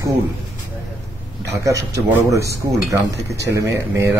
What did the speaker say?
School, ঢাকার সবচেয়ে বড় বড় স্কুল, গ্রাম থেকে ছেলে মেয়েরা।